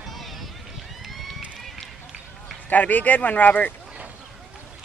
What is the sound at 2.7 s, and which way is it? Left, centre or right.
Speech, left.